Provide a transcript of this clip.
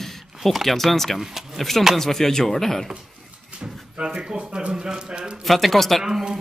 Hockeyallsvenskan. Jag förstår inte ens varför jag gör det här. För att det kostar 100 spänn. För att det kostar.